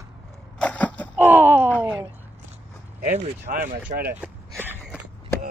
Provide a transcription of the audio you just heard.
Oh! Every time I try to.